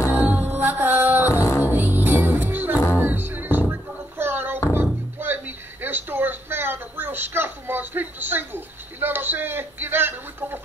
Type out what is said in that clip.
Shit, it's Rico Ricardo. Fuck you, play me in stores now. The real scuffle mugs. Peep the single. You know what I'm saying? Get at me, Rico.